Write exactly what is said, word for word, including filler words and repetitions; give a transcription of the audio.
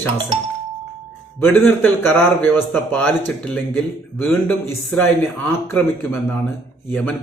ശാസന. വെടിനിർത്തൽ കരാർ വ്യവസ്ഥ പാലിച്ചിട്ടില്ലെങ്കിൽ വീണ്ടും ഇസ്രായേലിനെ ആക്രമിക്കുമെന്നാണ് യമൻ.